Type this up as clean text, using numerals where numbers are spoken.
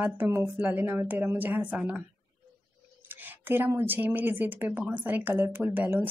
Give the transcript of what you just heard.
बात पे मुंह फुला लेना और तेरा मुझे हंसाना, तेरा मुझे मेरी ज़िद पे बहुत सारे कलरफुल बैलून्स।